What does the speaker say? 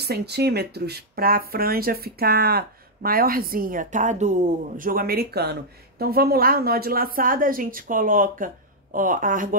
Centímetros para a franja ficar maiorzinha, tá? Do jogo americano. Então, vamos lá, o nó de laçada, a gente coloca, ó, a argola.